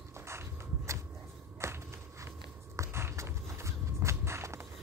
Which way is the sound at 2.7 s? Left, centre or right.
Right.